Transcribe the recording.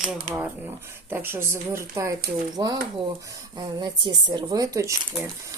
Гарно. Так що звертайте увагу на ці серветочки.